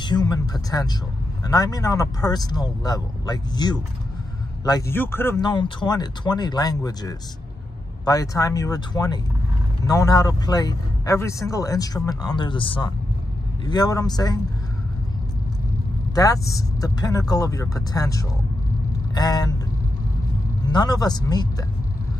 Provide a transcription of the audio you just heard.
Human potential. And I mean on a personal level, like you could have known 20 languages by the time you were 20, known how to play every single instrument under the sun. You get what I'm saying? That's the pinnacle of your potential. And none of us meet that.